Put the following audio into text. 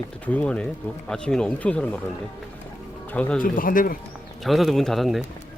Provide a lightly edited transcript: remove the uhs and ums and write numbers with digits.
또 조용하네. 또 아침에는 엄청 사람 많았는데. 지금 다 내려가. 장사도 문 닫았네.